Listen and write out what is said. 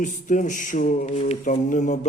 З тим, що там не надали.